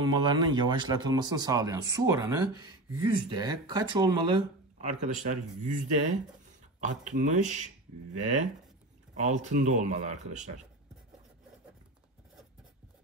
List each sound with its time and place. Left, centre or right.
0.0 s speech: centre
9.1 s speech: right